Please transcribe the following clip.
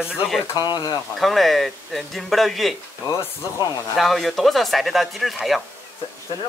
是会扛了噻，扛来淋不到雨。哦，是可能。然后又多少晒得到点儿太阳。整点。